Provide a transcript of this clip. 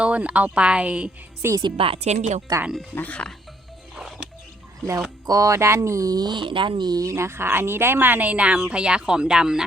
ต้นเอาไป 40 บาทเช่นเดียวกันนะคะ แล้วก็ด้านนี้นะคะ อันนี้ได้มาในนามพญาขอมดำนะ